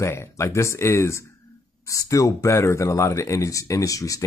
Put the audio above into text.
bad. Like, this is still better than a lot of the industry